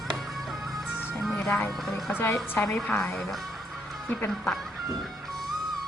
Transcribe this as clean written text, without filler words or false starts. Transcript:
ใช้มือได้ปกติเขาใช้ไม้พายแบบ ที่เป็นตัก